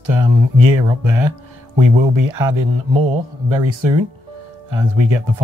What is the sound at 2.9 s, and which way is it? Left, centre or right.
Speech, right.